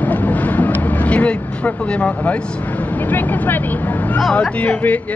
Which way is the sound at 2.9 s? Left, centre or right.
Left.